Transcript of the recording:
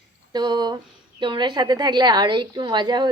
তো তোমরা সাথে থাকলে আরও একটু মজা হতো।